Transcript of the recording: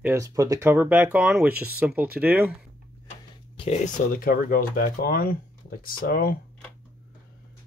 is put the cover back on, which is simple to do. Okay, so the cover goes back on like so.